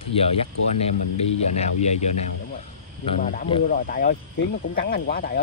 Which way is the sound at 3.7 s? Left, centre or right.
Left.